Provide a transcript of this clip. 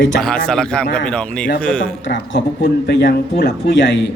มหาสารคามครับพี่น้องนี่คือ แล้วก็ต้องกราบขอบพระคุณไปยังผู้หลักผู้ใหญ่